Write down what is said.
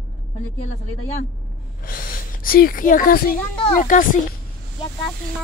Aquí a la salida ya. Sí, ya casi, ya casi. Ya casi.